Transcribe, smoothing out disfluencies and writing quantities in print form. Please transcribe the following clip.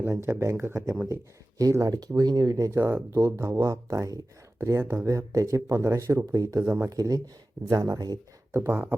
महिलांच्या बँक खात्यामध्ये हे लाडकी बहीण योजनेचा जो 10वा हप्ता आहे, तर या 10व्या हप्त्याचे 1500 रुपये इथं जमा केले जाणार आहेत. तर पहा.